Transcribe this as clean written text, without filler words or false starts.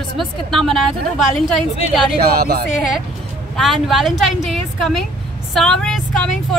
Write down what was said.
Christmas कितना मनाया था, तो वैलेंटाइंस की तैयारी तो अभी से है। And Valentine Day is coming, summer is coming for.